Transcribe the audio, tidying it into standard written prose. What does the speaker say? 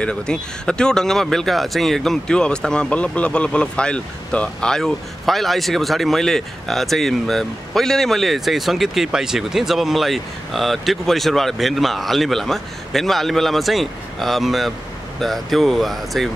हेरेको थिएँ। र त्यो ढङ्गमा बेलुका चाहिँ एकदम त्यो अवस्थामा बल्ल बल्ल बल्ल बल्ल फाइल त आयो। फाइल आइसके पछाडि मैले चाहिँ पहिले नै मैले चाहिँ सङ्केत केही पाइसकेको थिएँ। जब मलाई टेकु परिसरबाट भेनमा हाल्ने बेलामा चाहिँ त्यो चाहिँ।